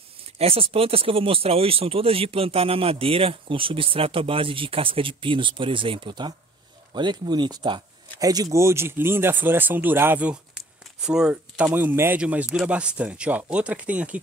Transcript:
Essas plantas que eu vou mostrar hoje são todas de plantar na madeira, com substrato à base de casca de pinus, por exemplo, tá? Olha que bonito tá. Red Gold, linda, floração durável, flor tamanho médio, mas dura bastante, ó. Outra que tem aqui.